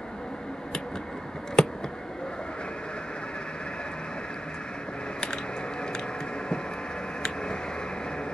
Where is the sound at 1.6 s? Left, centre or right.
Centre.